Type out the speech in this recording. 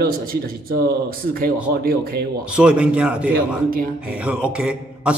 热水器就是做4 k 瓦或6 k 瓦。所以免惊啦，对嘛？免惊。嘿，好，OK。啊。